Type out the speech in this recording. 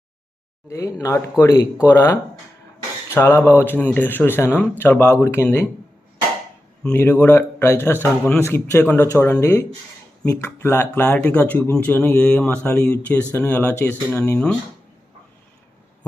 ఇది నాటుకోడి కూర చాలా బాగా వచ్చింది. టేస్ట్ చూశాను, చాలా బాగా ఉడికింది. మీరు కూడా ట్రై చేస్తారు అనుకుంటున్నాను. స్కిప్ చేయకుండా చూడండి. మీకు క్లారిటీగా చూపించాను ఏ ఏ మసాలా యూజ్ చేశాను, ఎలా చేశాను నేను.